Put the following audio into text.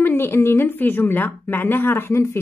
مني اني ننفي جملة معناها راح ننفي.